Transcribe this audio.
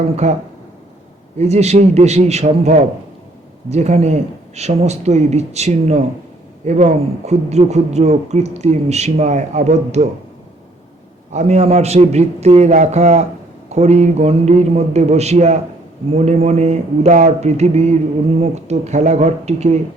আকাঙ্ক্ষা। এই যে সেই দেশেই সম্ভব যেখানে সমস্তই বিচ্ছিন্ন এবং ক্ষুদ্র ক্ষুদ্র কৃত্রিম সীমায় আবদ্ধ। আমি আমার সেই বৃত্তে রাখা খড়ির গণ্ডির মধ্যে বসিয়া মনে মনে উদার পৃথিবীর উন্মুক্ত খেলাঘরটিকে।